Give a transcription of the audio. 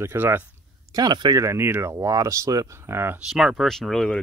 Because I kind of figured I needed a lot of slip. Smart person really would have